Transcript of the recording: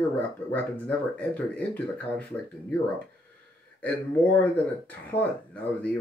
weapons never entered into the conflict in Europe, and more than a ton of the